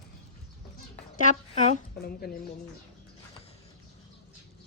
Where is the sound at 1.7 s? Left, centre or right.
Left.